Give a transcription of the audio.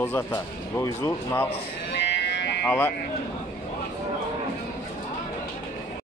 Bozata. Goyzu nağs. Hələ.